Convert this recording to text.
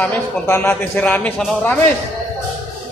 Ramis, puntahan natin si Ramis. Ano, Ramis?